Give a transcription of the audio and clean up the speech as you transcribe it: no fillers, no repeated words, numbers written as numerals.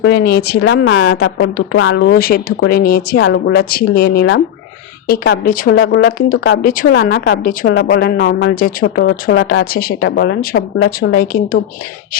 করে নিয়েছিলাম। তারপর দুটো আলুও সেদ্ধ করে নিয়েছি, আলুগুলা ছিলিয়ে নিলাম। এই কাবলি ছোলাগুলা কিন্তু কাবলি ছোলা না, কাবলি ছোলা বলেন নর্মাল যে ছোট ছোলাটা আছে সেটা বলেন, সবগুলা ছোলাই কিন্তু।